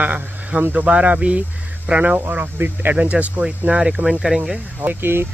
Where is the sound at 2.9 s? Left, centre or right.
Right.